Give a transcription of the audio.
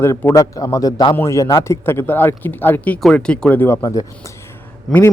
Product আমাদের দাম অনুযায়ী না ঠিক থাকে, তা আর কি করে ঠিক করে দিব আপনাদের। মিনিমাম।